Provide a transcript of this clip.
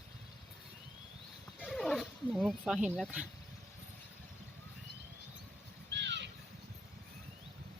น้องลุงฟ้าเห็นแล้วค่ะ